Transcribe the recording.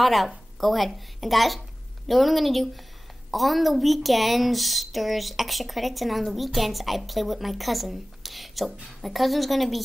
Out. Go ahead. And guys, know what I'm gonna do? On the weekends, there's extra credits, and on the weekends, I play with my cousin. So my cousin's gonna be